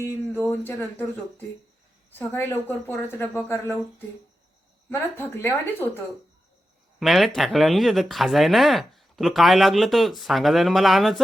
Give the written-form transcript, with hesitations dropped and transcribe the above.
3-2च्या नंतर झोपते. सकाळी लवकर पोराचा डब्बा करायला उठते. मला थकल्यावानीच होतं. मला थकल्या नाही, खाजाय ना. तुला काय लागलं तर सांगा जाय ना मला आणायचं.